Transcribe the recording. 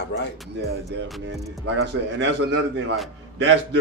Right? Yeah, definitely. And like I said, and that's another thing, like, that's the